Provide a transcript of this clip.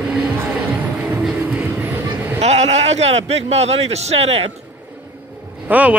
I got a big mouth. I need to shut up. Oh, well.